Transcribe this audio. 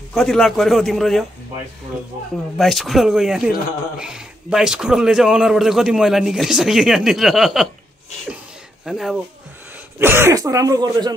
कति लाख गर्यो तिम्रो यो? 22 करोडको। यहाँनिर 22 करोडले चाहिँ अनुहारबाट चाहिँ कति मैला निकालिसक्यो यहाँनिर होइन। अब यस्तो राम्रो गर्दैछ।